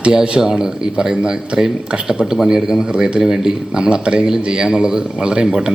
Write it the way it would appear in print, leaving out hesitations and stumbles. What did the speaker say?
അത്യാവശ്യമാണ്. ഈ പറയുന്ന ഇത്രയും കഷ്ടപ്പെട്ട് പണിയെടുക്കുന്ന ഹൃദയത്തിന് വേണ്ടി നമ്മൾ അത്രയെങ്കിലും ചെയ്യാന്നുള്ളത് വളരെ ഇമ്പോർട്ടൻ്റ്.